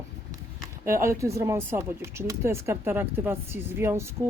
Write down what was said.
Ale to jest romansowo, dziewczyny. To jest karta reaktywacji związku.